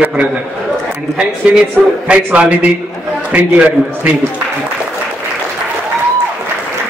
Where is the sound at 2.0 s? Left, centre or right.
Centre.